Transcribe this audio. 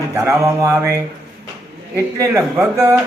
ધરાવવામાં આવે. એટલે લગભગ.